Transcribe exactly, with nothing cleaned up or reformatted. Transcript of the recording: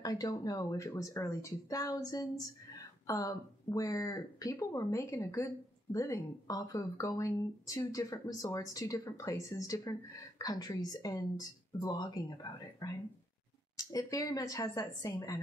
I don't know if it was early two thousands, um, where people were making a good living off of going to different resorts, to different places, different countries, and vlogging about it, right? It very much has that same energy.